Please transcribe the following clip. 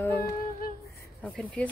I'm confused.